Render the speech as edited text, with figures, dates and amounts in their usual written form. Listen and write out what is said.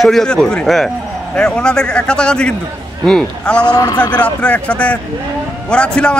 শরীয়তপুর, হ্যাঁ, ওনাদের কাছাকাছি কিন্তু। আলাদা আলাদা চাইতে রাত্রে একসাথে ওরা ছিলাম।